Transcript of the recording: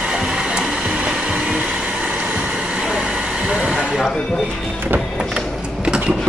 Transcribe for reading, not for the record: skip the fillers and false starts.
Macchiato, please.